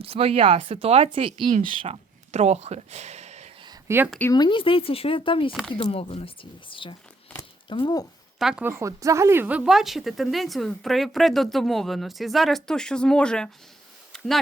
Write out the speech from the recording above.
Своя ситуація інша трохи. І мені здається, що там є які домовленості є вже. Тому так виходить. Взагалі, ви бачите тенденцію предодомовленості. Зараз то, що зможе.